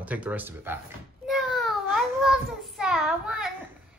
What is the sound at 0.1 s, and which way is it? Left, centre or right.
Speech, centre.